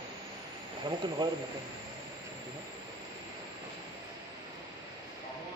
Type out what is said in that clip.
إحنا ممكن نغير المكان.